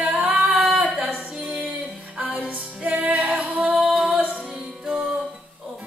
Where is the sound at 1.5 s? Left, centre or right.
Right.